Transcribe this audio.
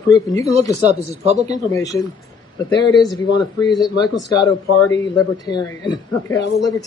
Proof, and you can look this up. This is public information, but there it is if you want to freeze it. Michael Scotto Party Libertarian. Okay, I'm a libertarian.